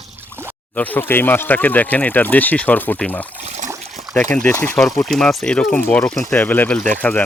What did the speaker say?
দর্শক, এই মাছটাকে দেখেন, এটা দেশি সরপুঁটি মাছ। দেখেন দেশি সরপুঁটি মাছ এরকম বড় কিন্তু অ্যাভেলেবেল দেখা যায়।